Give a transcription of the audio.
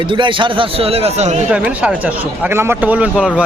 দুটাই 450 হলে বেচা হবে। দুটাই মিলে 450। আগে নাম্বারটা বলবেন পলাশ ভাই।